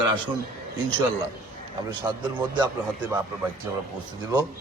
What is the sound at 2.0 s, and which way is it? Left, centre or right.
Speech, centre.